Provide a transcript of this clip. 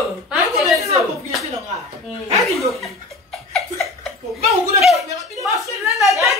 Propriété na nga. Ayaki ndoki. Bango kuna caméra bino.